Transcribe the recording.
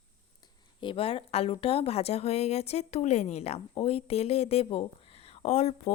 এবার আলুটা ভাজা হয়ে গেছে, তুলে নিলাম। ওই তেলে দেব অল্প।